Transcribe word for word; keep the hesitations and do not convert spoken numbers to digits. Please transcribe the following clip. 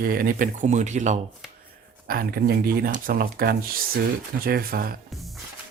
อันนี้เป็นคู่มือที่เรา อ่านกันอย่างดีนะครับสำหรับการซื้อเครื่องใช้ไฟฟ้า